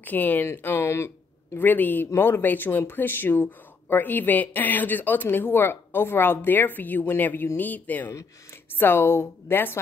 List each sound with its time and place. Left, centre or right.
0.0 s speech: left
0.5 s speech: left
1.6 s a woman's voice: left